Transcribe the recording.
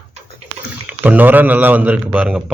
இப்போ நுரை நல்லா வந்திருக்கு பாருங்கள்.